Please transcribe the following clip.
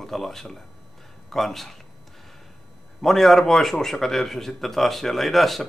Juutalaiselle kansalle. Moniarvoisuus, joka tietysti sitten taas siellä idässä.